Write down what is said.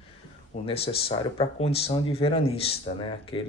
O necessário para a condição de veranista, né?